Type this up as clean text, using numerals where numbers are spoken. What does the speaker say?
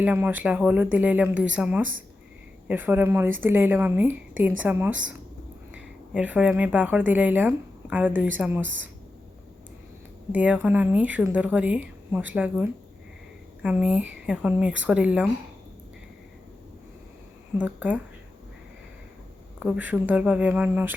মশলা হলুদ দিলাইলাম 2 চামচ, এরপরে মরিচ দিলাইলাম আমি 3 চামচ, এরপরে আমি বাখর দিলাইলাম আরও 2 চামচ। দিয়ে এখন আমি সুন্দর করে মশলাগুন আমি এখন মিক্স করিলাম। দেখা খুব সুন্দরভাবে আমার মশলা।